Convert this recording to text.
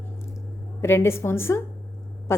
2 spoons.